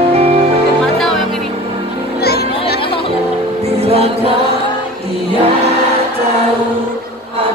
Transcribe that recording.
Nggak tahu yang ini. Bilakah ia tahu.